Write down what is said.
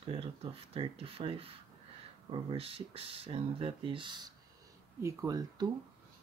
Square root of 35 over 6, and that is equal to.